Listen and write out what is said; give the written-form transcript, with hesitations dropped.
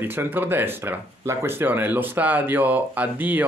Di centrodestra. La questione è lo stadio, addio.